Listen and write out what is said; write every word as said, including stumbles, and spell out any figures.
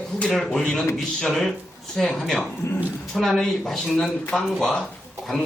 후기를 올리는 미션을 수행하며 천안의 맛있는 빵과